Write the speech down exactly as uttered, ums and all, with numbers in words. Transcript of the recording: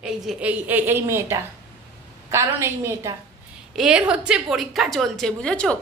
এই যে এই এই এই মেয়েটা, কারণ এই মেয়েটা এর হচ্ছে পরীক্ষা চলছে, বুঝেছো?